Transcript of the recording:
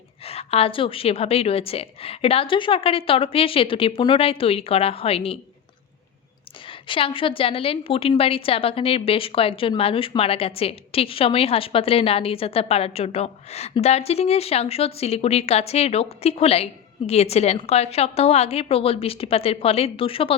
আজও সেভাবেই রয়েছে। রাজ্য সরকারের তরফে সেতুটি পুনরায় তৈরি করা হয়নি। সাংসদ জানালেন, পুটিনবাড়ি চা বাগানের বেশ কয়েকজন মানুষ মারা গেছে ঠিক সময়ে হাসপাতালে না নিয়ে যেতে পারার জন্য। দার্জিলিংয়ের সাংসদ শিলিগুড়ির কাছে রক্তিখোলায় গিয়েছিলেন। কয়েক সপ্তাহ আগে প্রবল বৃষ্টিপাতের ফলে 200।